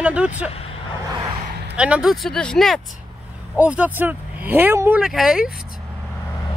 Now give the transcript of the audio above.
En dan doet ze dus net of dat ze het heel moeilijk heeft.